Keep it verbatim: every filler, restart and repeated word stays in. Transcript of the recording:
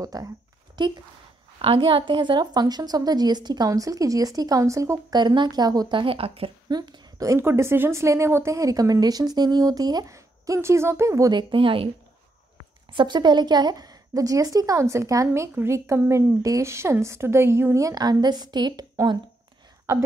होता है। ठीक, आगे आते हैं ज़रा functions of the G S T Council की G S T council को करना क्या होता है आखिर। हुँ? तो इनको डिसीजंस लेने होते हैं, रिकमेंडेशंस देनी होती है, किन चीज़ों पे वो देखते हैं। आइए, सबसे पहले क्या है, the G S T Council can make recommendations to the union and the state on। अब।